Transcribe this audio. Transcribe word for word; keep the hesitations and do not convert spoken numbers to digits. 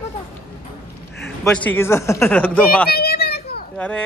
बस ठीक है सर, रख दो बाहर। अरे।